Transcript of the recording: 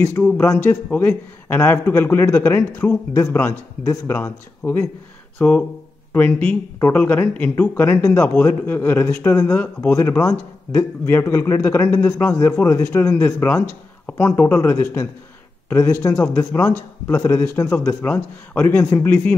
Two branches, okay, and I have to calculate the current through this branch, okay. So 20 total current into current in the opposite resistor in the opposite branch. We have to calculate the current in this branch, therefore resistor in this branch upon total resistance, resistance of this branch plus resistance of this branch. Or you can simply see.